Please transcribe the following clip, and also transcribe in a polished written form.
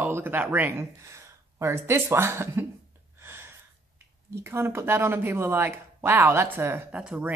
Look at that ring. Whereas this one, you kind of put that on and people are like, wow, that's a ring.